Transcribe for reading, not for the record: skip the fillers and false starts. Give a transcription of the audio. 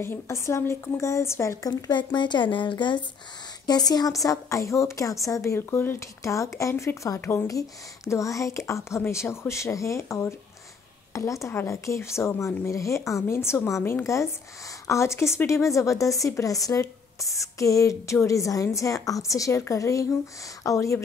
अस्सलाम वालेकुम girls, welcome to back my channel। Girls, कैसे हैं आप सब? I hope कि आप सब बिल्कुल ठीक ठाक एंड फिट फाट होंगी। दुआ है कि आप हमेशा खुश रहें और अल्लाह ताला के हिफ्ज़ अमान में रहें। आमीन सुम्मा आमीन। गर्ल्स, आज की इस वीडियो में ज़बरदस्त सी ब्रेसलेट्स के जो डिज़ाइंस हैं आपसे शेयर कर रही हूँ और ये।